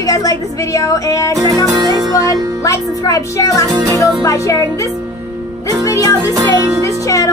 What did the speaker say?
You guys like this video and check out this one. Like, subscribe, share, laughs and giggles by sharing this video, this page, this channel.